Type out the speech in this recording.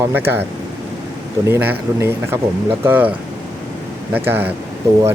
ร้อมหน้ากาก ตัวนี้นะฮะรุ่นนี้นะครับผมแล้วก็ หน้ากากตัว